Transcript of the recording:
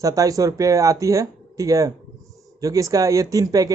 2700 रुपये आती है, ठीक है। जो कि इसका ये 3 पैकेट।